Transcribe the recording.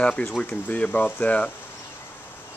Happy as we can be about that.